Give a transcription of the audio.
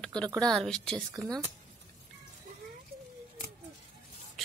కూర కూడా హార్వెస్ట్ చేసుకుందాం.